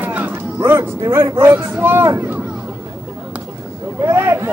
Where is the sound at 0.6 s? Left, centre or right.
Right.